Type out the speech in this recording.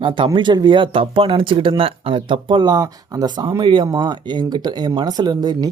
நான் தமிழ்ச்செல்வியை தப்பாக நினச்சிக்கிட்டு இருந்தேன். அந்த தப்பெல்லாம் அந்த சாமிழி அம்மா என்கிட்ட என் மனசுலேருந்து.